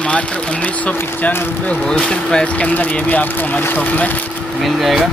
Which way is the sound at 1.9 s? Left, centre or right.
Centre.